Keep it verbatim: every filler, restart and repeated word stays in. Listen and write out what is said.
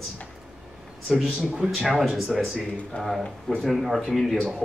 So just some quick challenges that I see uh, within our community as a whole.